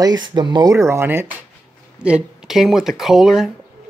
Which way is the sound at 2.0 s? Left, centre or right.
Centre.